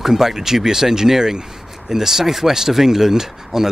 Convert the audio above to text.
Welcome back to Dubious Engineering. In the southwest of England, on a